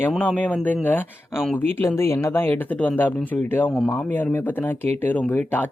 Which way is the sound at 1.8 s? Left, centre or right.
Left.